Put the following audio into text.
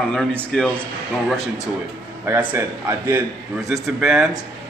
Learn these skills, don't rush into it. Like I said, I did the resistance bands.